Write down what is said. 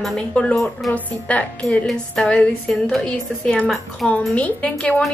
Color rosita que les estaba diciendo, y este se llama Call Me. Miren qué bonito.